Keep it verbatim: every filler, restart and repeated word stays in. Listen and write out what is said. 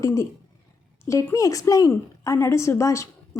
Let me explain అన్నాడు సుభాష్.